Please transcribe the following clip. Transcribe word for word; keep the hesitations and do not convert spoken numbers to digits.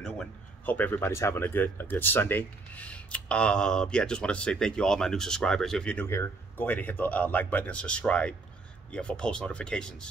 New one. Hope everybody's having a good a good Sunday. Uh, yeah, I just want to say thank you all my new subscribers. If you're new here, go ahead and hit the uh, like button and subscribe. Yeah, for post notifications.